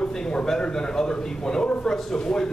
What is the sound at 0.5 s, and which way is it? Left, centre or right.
Speech, centre.